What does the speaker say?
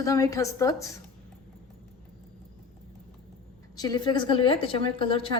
सुद्धा मीठ असतंच. चिली फ्लेक्स घालूया, त्याच्यामुळे कलर छान.